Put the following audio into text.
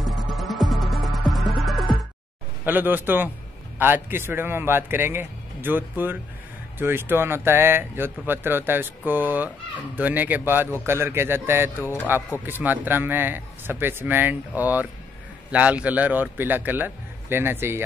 Hello दोस्तों, आज की इस वीडियो में हम बात करेंगे जोधपुर जो स्टोन होता है, जोधपुर पत्थर होता है, उसको धोने के बाद वो कलर किया जाता है, तो आपको किस मात्रा में सफ़ेद सीमेंट और लाल कलर और पीला कलर लेना चाहिए।